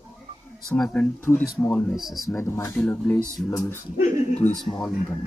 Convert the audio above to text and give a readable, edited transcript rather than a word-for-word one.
So my friend, through this small message, may the mighty Lord bless you, love you through this small information.